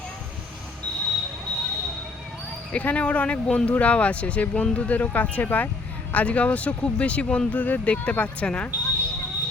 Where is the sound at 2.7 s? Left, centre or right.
Left.